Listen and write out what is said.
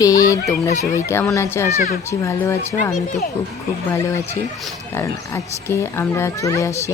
তোমরা সবাই কেমন আছো? আশা করছি ভালো আছো। আমি তো খুব খুব ভালো আছি, কারণ আজকে আমরা চলে আসি।